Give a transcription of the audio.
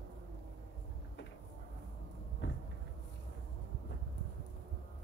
(no speech)